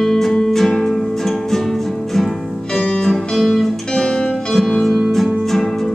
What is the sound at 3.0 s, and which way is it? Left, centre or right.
Music, centre.